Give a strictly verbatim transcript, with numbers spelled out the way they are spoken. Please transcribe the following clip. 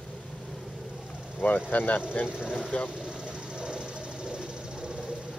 You want to tend that pin for him, Joe?